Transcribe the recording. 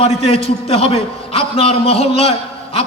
বাড়িতে ছুটতে হবে, আপনার মহল্লায়।